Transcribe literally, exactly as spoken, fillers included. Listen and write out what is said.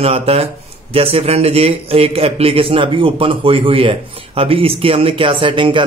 आता है। जैसे फ्रेंड ये एक एप्लीकेशन अभी ओपन हुई हुई है, अभी इसकी हमने क्या सेटिंग कर।